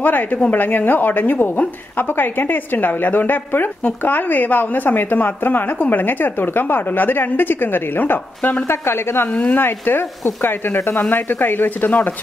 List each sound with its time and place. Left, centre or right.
0.0 s a woman's voice: left
8.6 s speech: left
9.3 s speech: left
9.6 s speech: left
11.1 s speech: left